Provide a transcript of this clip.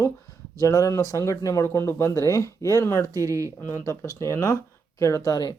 ಜನರನ್ನು ಸಂಘಟನೆ ಮಾಡಿಕೊಂಡು ಬಂದರೆ ಏನು ಮಾಡ್ತೀರಿ ಅನ್ನುವಂಥ ಪ್ರಶ್ನೆಯನ್ನು ಕೇಳುತ್ತಾರೆ.